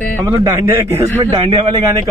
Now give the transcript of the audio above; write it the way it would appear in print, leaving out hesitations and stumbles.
हम मतलब डांडिया के उसमें डांडिया वाले गाने।